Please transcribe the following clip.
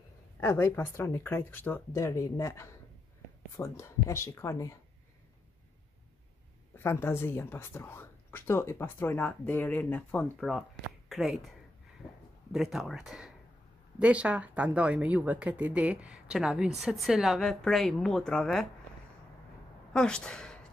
Edhe i pastroni krejt kështu deri në fund. E shikoni fantazi janë pastru. Kështu i pastrojna deri në fund, pra krejt dritaret. Desha ta ndaj me juve këtë ide që na vyn secilave prej motrave është.